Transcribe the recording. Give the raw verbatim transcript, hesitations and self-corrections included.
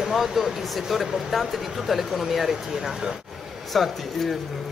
Modo il settore portante di tutta l'economia aretina. Santi, ehm,